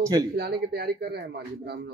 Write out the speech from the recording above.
चलिए। खिलाने की तैयारी कर रहे हैं मान लीजिए ब्राह्मणों।